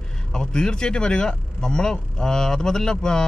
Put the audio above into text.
അപ്പോൾ തീർച്ചയായിട്ടും വരിക. നമ്മൾ അതുമാത്രമല്ല,